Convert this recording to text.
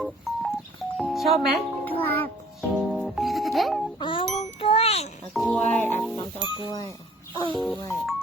ชอบไหม เอากล้วย เอากล้วยอ่ะน้องจะเอากล้วยกล้วย